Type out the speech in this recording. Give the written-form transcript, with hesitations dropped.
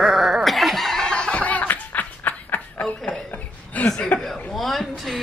Okay. Let's see, we got 1, 2,